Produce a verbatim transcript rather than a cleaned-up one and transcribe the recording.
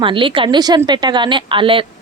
మళ్ళీ కండిషన్ పెట్టగానే అలే.